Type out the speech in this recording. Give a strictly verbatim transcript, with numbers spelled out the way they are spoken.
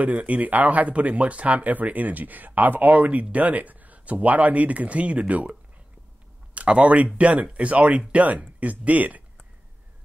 Put in any, I don't have to put in much time, effort, and energy. I've already done it. So why do I need to continue to do it? I've already done it. It's already done. It's dead.